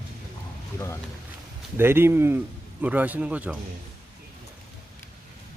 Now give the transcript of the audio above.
일어났네요. 내림으로 하시는 거죠? 예.